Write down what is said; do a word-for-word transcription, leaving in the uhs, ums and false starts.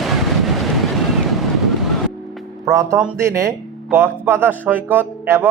প্রথম দিনে কক্সবাজার সৈকত এবং।